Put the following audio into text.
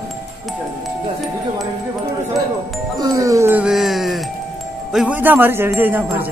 Oi, ena mari jabi de, ena mari jabi.